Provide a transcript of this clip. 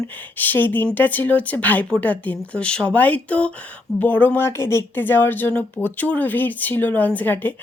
সেই দিনটা ছিল হচ্ছে ভাইফোঁটার দিন। তো সবাই তো বড় মাকে দেখতে যাওয়ার জন্য প্রচুর ভিড় ছিল লঞ্চঘাটে।